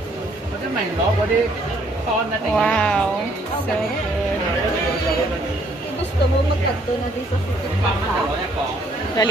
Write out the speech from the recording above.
Wow, so good. Gusto mo magkadto na di sa City 500蚊就攞一個。